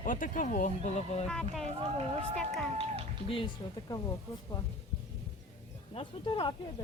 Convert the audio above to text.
Отакаво було велике. А, та я забула, ось така. Більше, отакаво, пошла. У нас фотографія.